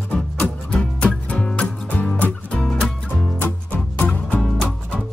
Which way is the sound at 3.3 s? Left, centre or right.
Left.